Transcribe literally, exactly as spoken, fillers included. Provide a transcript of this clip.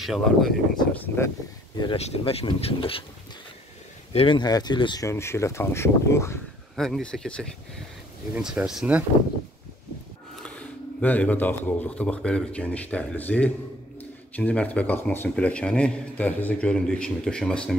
Əşyaları da evin içərisində yerləşdirmək mümkündür. Evin həyəti ilə, görünüşü ilə tanış olduq. Hə, indi isə keçək evin içərisinə. Və evə daxil olduqda bax belə bir geniş dəhlizi, ikinci mərtəbə qalxmaq üçün pilləkəni, dəhlizə göründüyü kimi döşəməsini.